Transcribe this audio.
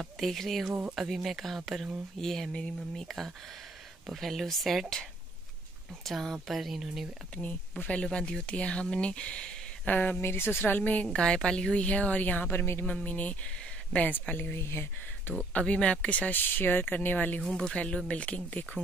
आप देख रहे हो अभी मैं कहाँ पर हूँ। ये है मेरी मम्मी का बुफेलो सेट, जहाँ पर इन्होंने अपनी बुफेलो बांधी होती है। हमने मेरी ससुराल में गाय पाली हुई है और यहाँ पर मेरी मम्मी ने भैंस पाली हुई है। तो अभी मैं आपके साथ शेयर करने वाली हूँ बुफेलो मिल्किंग।